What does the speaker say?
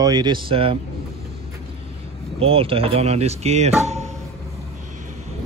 Show you this bolt I had done on this gate.